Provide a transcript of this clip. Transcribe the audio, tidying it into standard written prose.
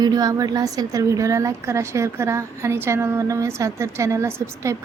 Video आवडला असेल तर व्हिडिओला लाईक करा, शेअर करा आणि चॅनलवर नवीन असाल तर चॅनलला सबस्क्राईब.